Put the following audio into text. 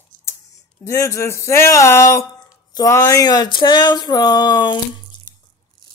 This is Sarah drawing a telephone.